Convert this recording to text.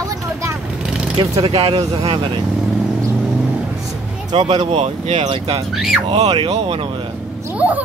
One or that one. Give it to the guy that doesn't have any. Throw it by the wall. Yeah, like that. Oh, they all went over there. Ooh.